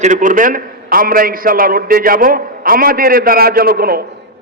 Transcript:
করবেন। আমরা ইনশাল্লাহ রোড দিয়ে যাব, আমাদের দ্বারা যেন কোনো।